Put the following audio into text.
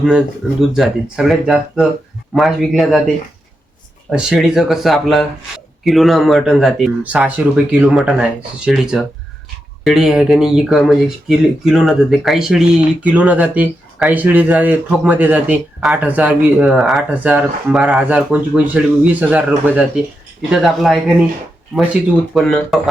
दूध जाते. सगळ्यात जास्त मांस विकल्या जाते. शेळीचं कसं आपलं किलोनं मटण जाते, 600 रुपये किलो मटण आहे शेळीचं. शेळी आहे की नाही एक म्हणजे किलोनं जाते. काही शेळी किलोनं जाते, काही शेळी जाते ठोकमध्ये जाते. 8,000, 8,000, 12,000, कोणची कोणची शेळी 20,000 रुपये जाते. तिथंच आपलं आहे का नाही म्हशीचं उत्पन्न.